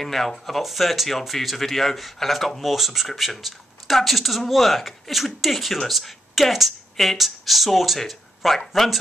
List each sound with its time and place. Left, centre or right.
0.0 s speech: centre